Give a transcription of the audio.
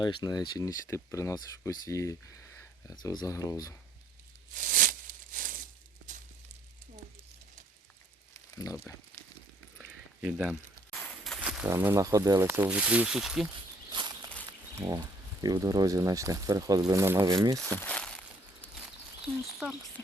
На неї чи ні, чи ти приносиш якусь її цю загрозу. Добре. Йдемо. Ми знаходилися вже трішечки. О, і в дорозі знайшли, переходили на нове місце.